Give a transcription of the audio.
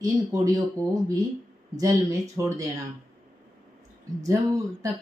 इन कौड़ियों को भी जल में छोड़ देना। जब तक।